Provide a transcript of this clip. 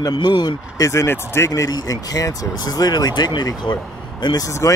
The moon is in its dignity in Cancer. This is literally dignity court. And this is going